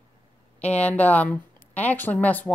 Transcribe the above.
And I actually messed one